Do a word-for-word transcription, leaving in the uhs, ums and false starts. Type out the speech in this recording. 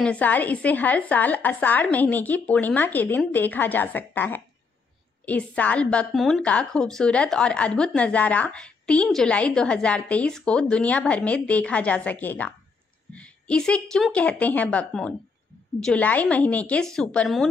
अनुसार इसे हर साल आषाढ़ महीने की पूर्णिमा के दिन देखा जा सकता है। इस साल बकमून का खूबसूरत और अद्भुत नज़ारा तीन जुलाई दो हज़ार तेईस को दुनिया भर में देखा जा सकेगा। इसे क्यों कहते हैं बकमून? जुलाई महीने के सुपरमून।